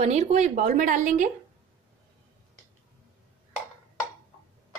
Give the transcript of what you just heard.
पनीर को एक बाउल में डाल लेंगे।